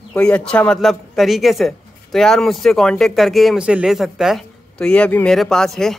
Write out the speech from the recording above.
कोई अच्छा मतलब तरीके से, तो यार मुझसे कांटेक्ट करके ये मुझसे ले सकता है। तो ये अभी मेरे पास है।